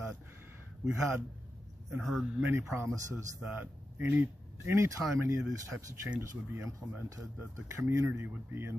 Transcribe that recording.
We've had and heard many promises that any time any of these types of changes would be implemented, that the community would be